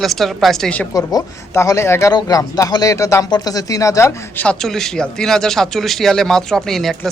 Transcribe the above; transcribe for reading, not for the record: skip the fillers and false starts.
নেকলেসটার প্রাইসটা হিসেব করব, তাহলে 11 গ্রাম, তাহলে এটা দাম পড়তেছে 3047 রিয়াল। 3047 রিয়ালে মাত্র আপনি এই নেকলেস।